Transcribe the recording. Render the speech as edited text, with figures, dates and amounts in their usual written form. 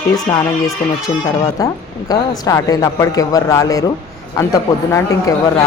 స్నానం చేసుకొని వచ్చిన తర్వాత ఇంకా స్టార్ట్ అయింది. అప్పటికి ఎవ్వరు రాలేరు, అంత పొద్దున అంటే ఇంకెవ్వరు.